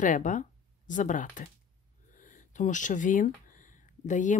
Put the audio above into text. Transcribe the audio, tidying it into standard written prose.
Треба забрати, тому що він дає.